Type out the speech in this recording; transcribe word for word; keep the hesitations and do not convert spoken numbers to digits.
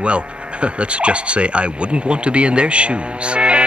Well, let's just say I wouldn't want to be in their shoes.